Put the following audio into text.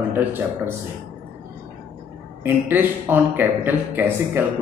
Chapter से interest on capital कैसे calculate.